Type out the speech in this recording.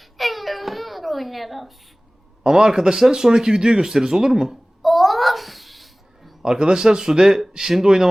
Oynarız. Ama arkadaşlar sonraki videoyu gösteririz, olur mu? Of. Arkadaşlar Sude şimdi oynama.